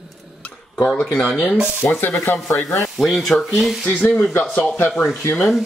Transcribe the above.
Garlic and onions. Once they become fragrant, lean turkey. Seasoning, we've got salt, pepper, and cumin.